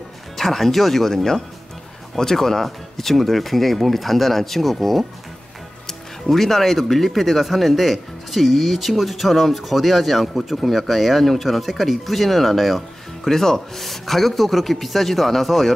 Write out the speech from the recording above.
잘 안 지워지거든요. 어쨌거나 이 친구들 굉장히 몸이 단단한 친구고, 우리나라에도 밀리페드가 사는데 사실 이 친구들처럼 거대하지 않고 조금 약간 애완용처럼 색깔이 이쁘지는 않아요. 그래서 가격도 그렇게 비싸지도 않아서.